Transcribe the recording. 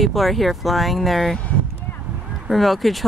People are here flying their remote control.